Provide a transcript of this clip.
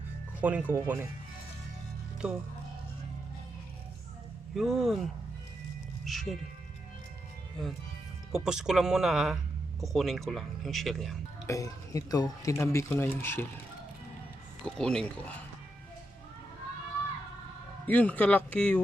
Kukunin ko, kukunin. Ito. Yun. Shell. Yan. Pupus ko lang muna ha. Kukunin ko lang yung shell niya. Eh, ito, tinabi ko na yung shell. Kukunin ko. Yun, kalaki.